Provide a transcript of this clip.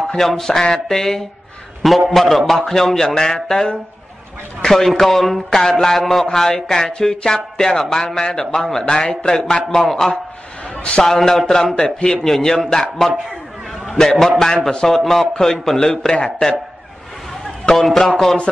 ខ្ញុំស្អាតទេ មុខបុត្ររបស់ខ្ញុំយ៉ាងណាទៅ? ឃើញកូនកើតឡើងមកហើយ ការឈឺចាប់ទាំងអបាលម៉ានរបស់ម្ដាយត្រូវបាត់បង់អស់ សល់នៅត្រឹមតែភាពញញឹមដាក់បុត្រ ដែលបុត្របានប្រសូតមកឃើញពន្លឺព្រះអាទិត្យ កូនប្រុសកូន។